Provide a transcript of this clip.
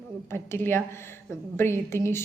പറ്റില്ല, ബ്രീത്തിങ്.